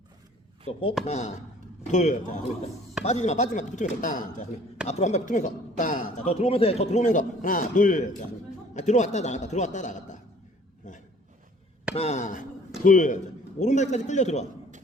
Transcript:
또 호흡 하나, 둘. 자, 빠지지 마, 빠지지 마. 붙으면서 땅. 자, 앞으로 한 발 붙으면서 땅. 자, 더 들어오면서 해, 더 들어오면서 하나, 둘. 자, 들어왔다 나갔다, 들어왔다 나갔다. 하나, 둘. 자, 오른발까지 끌려 들어와.